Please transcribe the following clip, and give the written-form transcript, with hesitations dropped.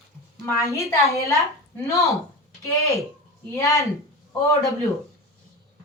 माहीत आहेला no, KNOW.